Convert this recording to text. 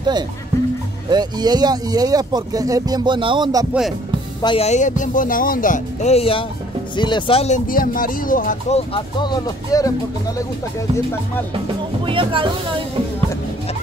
Usted. Y ella porque es bien buena onda, pues. Vaya, ella es bien buena onda. Ella, si le salen 10 maridos, a todos los quiere porque no le gusta que se sientan mal. Un puño cada uno, dice.